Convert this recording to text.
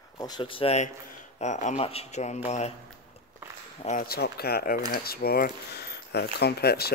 Also today, I'm actually joined by Topcat over in Explorer Complex.